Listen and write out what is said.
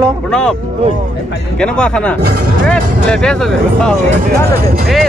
প্ৰণৱ, কেনেকুৱা খানা? লেটেষ্ট হৈছে। এই।